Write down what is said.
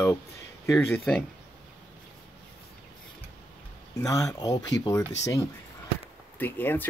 So here's the thing. Not all people are the same. The answer